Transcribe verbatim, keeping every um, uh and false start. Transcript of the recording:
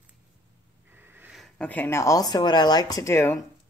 Okay, now also what I like to do